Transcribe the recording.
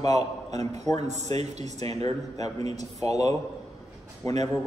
About an important safety standard that we need to follow whenever